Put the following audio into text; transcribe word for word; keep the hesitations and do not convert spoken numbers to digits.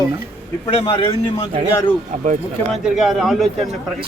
ఇప్పుడే మా రెవెన్యూ మంత్రి గారు, ముఖ్యమంత్రి గారి ఆలోచనని ప్రకటి.